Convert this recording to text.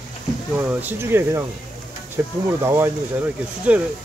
시중에 그냥 제품으로 나와 있는 것이 아니라 이렇게 수제.